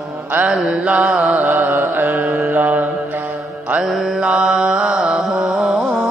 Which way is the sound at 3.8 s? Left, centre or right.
Centre.